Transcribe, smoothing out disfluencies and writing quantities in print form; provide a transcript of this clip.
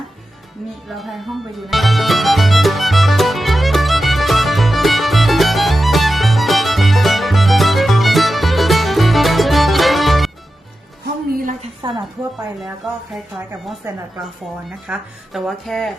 นี่เราพาห้องไปดูนะ ห้องนี้ลักษณะทั่วไปแล้วก็คล้ายๆกับห้อง standard ground floor นะคะ แต่ว่าแค่